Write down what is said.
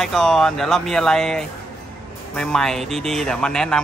ก่อนเดี๋ยวเรามีอะไร ใหม่ๆดีๆเดี๋ยวมาแนะนำ